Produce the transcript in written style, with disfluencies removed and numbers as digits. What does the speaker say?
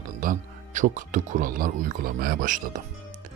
Ardından çok katı kurallar uygulamaya başladı.